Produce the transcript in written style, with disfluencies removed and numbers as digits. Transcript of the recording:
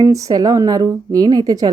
Friends, ఎలా ఉన్నారు? నేనైతే చాలా